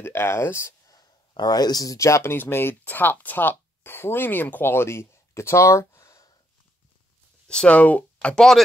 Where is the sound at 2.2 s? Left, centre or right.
Left.